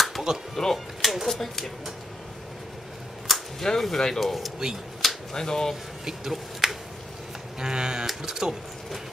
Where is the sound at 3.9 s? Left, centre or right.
Centre.